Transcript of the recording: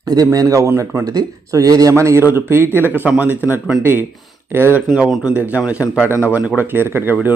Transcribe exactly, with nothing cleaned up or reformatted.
ఇది మెయిన్గా ఉన్నటువంటిది. సో ఏది ఏమైనా ఈరోజు పీఈటీలకు సంబంధించినటువంటి ఏ రకంగా ఉంటుంది ఎగ్జామినేషన్ ప్యాటర్న్, అవన్నీ కూడా క్లియర్ కట్గా వీడియో.